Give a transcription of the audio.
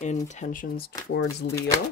Intentions towards Leo.